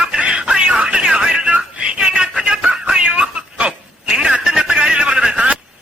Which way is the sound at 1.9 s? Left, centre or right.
Right.